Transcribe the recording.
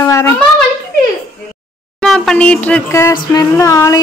வரேன். பண்ணிட்டு இருக்க ஸ்மெல் ஆளை.